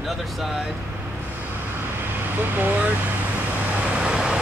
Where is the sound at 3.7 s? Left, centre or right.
Right.